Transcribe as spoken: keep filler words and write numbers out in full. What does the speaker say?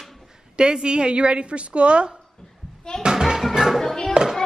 Daisy, are you ready for school?